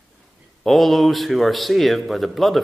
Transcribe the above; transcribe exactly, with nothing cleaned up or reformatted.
All those who are saved by the blood of